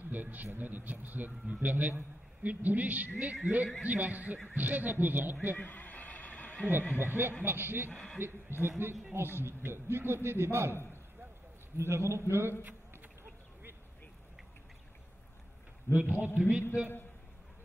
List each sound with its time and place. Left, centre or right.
0.1 s a man's voice: right
5.6 s a sound: left
7.0 s speech: right
10.7 s a man's voice: left
11.7 s a man's voice: right
15.9 s a man's voice: right